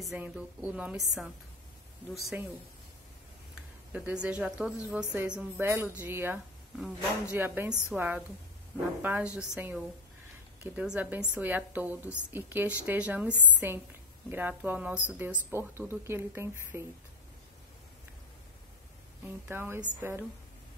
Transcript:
Dizendo o nome santo do Senhor. Eu desejo a todos vocês um belo dia, um bom dia abençoado, na paz do Senhor. Que Deus abençoe a todos e que estejamos sempre grato ao nosso Deus por tudo que Ele tem feito. Então, eu espero.